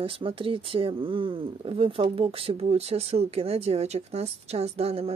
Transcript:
Смотрите, в инфобоксе будут все ссылки на девочек. Нас сейчас в данный момент.